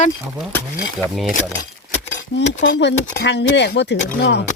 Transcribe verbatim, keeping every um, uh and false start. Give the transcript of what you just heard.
เอาเบิ่งเกือบนี้ตัวนี้ อืมของเพิ่นทางที่แรกบ่ถือเนาะ